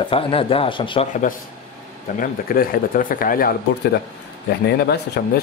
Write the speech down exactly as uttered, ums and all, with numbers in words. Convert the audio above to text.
اتفقنا ده عشان شرح بس، تمام. ده كده هيبقى traffic عالي على ال port ده. إحنا هنا بس عشان.